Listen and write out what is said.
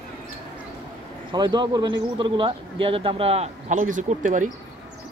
সবাই দোয়া করবেন এই কবুতরগুলা দিয়া যাতে আমরা ভালো কিছু করতে পারি।